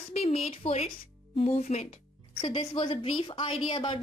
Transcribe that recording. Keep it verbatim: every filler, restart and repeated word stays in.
Be made for its movement. So this was a brief idea about